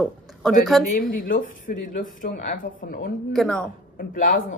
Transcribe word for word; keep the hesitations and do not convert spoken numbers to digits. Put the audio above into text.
Weil Und wir können die nehmen die Luft für die Lüftung einfach von unten genau. und blasen.